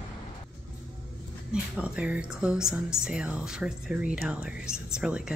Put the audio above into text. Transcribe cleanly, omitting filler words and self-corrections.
They have all their clothes on sale for $3. It's really good.